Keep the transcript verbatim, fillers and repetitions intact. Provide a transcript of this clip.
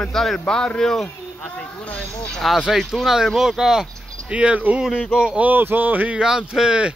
El barrio Aceituna de Moca. Aceituna de Moca y el único oso gigante.